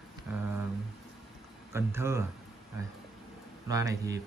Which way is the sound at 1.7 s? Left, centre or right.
Centre.